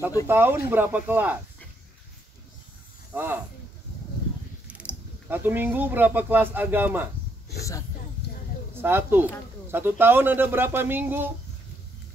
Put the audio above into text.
Satu tahun berapa kelas? Satu minggu berapa kelas agama? Satu. Satu tahun ada berapa minggu?